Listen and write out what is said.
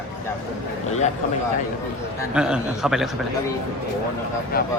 จากคุณ ขออนุญาตเข้ามาใกล้นะพี่ ท่าน เออเออเออเข้าไปเลยเข้าไปเลย กวีสุโขนะครับแล้วก็